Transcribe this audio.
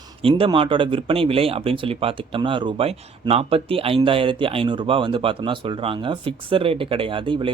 இந்த மாட்டோட விற்பனை விலை அப்படின்னு சொல்லி பார்த்துக்கிட்டோம்னா ரூபாய் 45,500 ரூபாய் வந்து பார்த்தோம்னா சொல்கிறாங்க. ஃபிக்ஸட் ரேட்டு கிடையாது. விலை.